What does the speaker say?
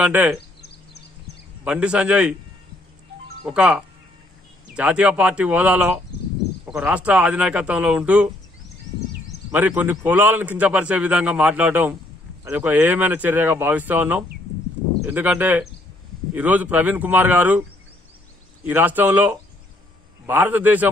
అంటే బండి సంజయ్ ఒక జాతీయ పార్టీ హోదాలో ఒక రాష్ట్ర అధినాయకత్వంలో ఉంటూ మరి కొన్ని కులాలను కించపరిచే విధంగా మాట్లాడటం అది ఒక ఏమైనా చర్యగా భావిస్తూ ఉన్నాం. ఎందుకంటే ఈరోజు ప్రవీణ్ కుమార్ గారు ఈ రాష్ట్రంలో భారతదేశం.